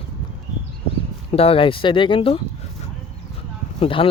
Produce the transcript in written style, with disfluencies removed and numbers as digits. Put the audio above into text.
দেখো গাইস, এদিকে কিন্তু ধান।